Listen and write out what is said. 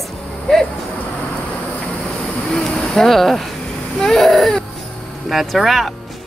Ugh. That's a wrap.